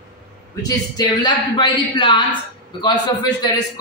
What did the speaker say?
which is developed by the plants, because of which there is